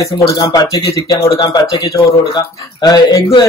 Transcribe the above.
കൊടുക്കാം, പച്ചയ്ക്ക് ചിക്കൻ കൊടുക്കാം, പച്ചയ്ക്ക് ചോറ് കൊടുക്കാം, എഗ്ഗ്.